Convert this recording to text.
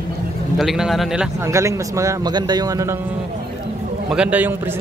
Ang galing ng ano nila. Ang galing, mas maganda yung ano ng maganda yung.